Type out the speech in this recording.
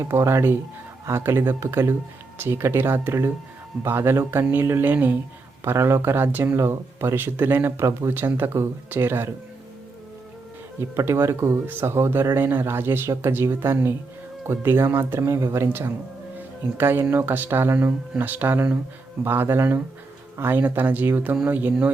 పోరాడి ఆకలి దప్పికలు, చీకటి రాత్రులు, బాధలు, కన్నీళ్లు లేని పరలోక రాజ్యంలో పరిశుద్ధులైన ప్రభు చెంతకు చేరారు. ఇప్పటి వరకు సహోదరుడైన రాజేష్ యొక్క జీవితాన్ని కొద్దిగా మాత్రమే వివరించాము. ఇంకా ఎన్నో కష్టాలను, నష్టాలను, బాధలను ఆయన తన జీవితంలో ఎన్నో.